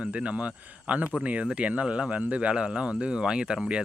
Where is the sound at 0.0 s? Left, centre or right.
Right.